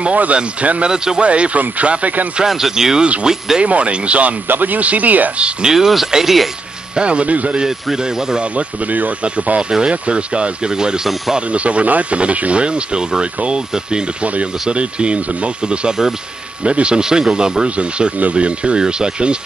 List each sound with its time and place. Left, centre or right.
0.0 s speech: right
0.9 s speech: centre
1.2 s speech: right
2.4 s speech: centre
3.6 s speech: right
4.5 s speech: right
5.7 s speech: centre
7.0 s speech: right
7.6 s speech: centre
8.4 s speech: right
11.3 s speech: right
17.6 s speech: right